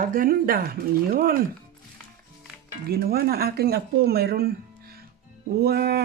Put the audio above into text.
Ganda. Yun. Ginawa ng aking apo, mayroon. Wow.